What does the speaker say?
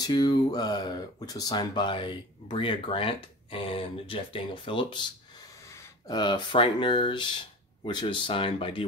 2, which was signed by Bria Grant and Jeff Daniel Phillips. Frighteners, which was signed by D.